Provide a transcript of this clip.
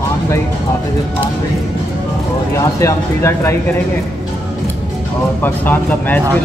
इरफान भाई, हाफिज़ इरफान भाई, और यहाँ से हम पिज़्ज़ा ट्राई करेंगे और पाकिस्तान का मैच भी।